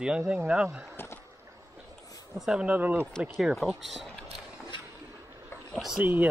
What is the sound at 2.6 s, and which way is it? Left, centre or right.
Speech, right.